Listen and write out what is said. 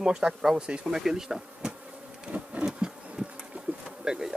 Vou mostrar aqui pra vocês como é que ele está. Pega aí.